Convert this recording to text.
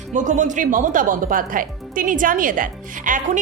মুখ্যমন্ত্রী মমতা বন্দ্যোপাধ্যায়। তিনি জানিয়ে দেন, এখনই।